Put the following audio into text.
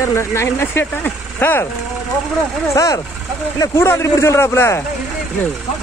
நான் என்ன கேட்டேன்? சார் சார் என்ன கூட வந்துட்டு இப்படி சொல்றாப்புல?